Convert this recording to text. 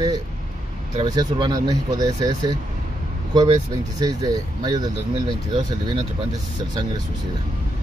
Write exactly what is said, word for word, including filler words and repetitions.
Travesías Urbanas México D S S, jueves veintiséis de mayo del dos mil veintidós, el divino entre paréntesis, el sangre suicida.